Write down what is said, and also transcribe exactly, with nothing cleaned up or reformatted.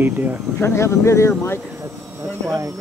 Need to, We're trying to have a mid-air mic. That's, that's why.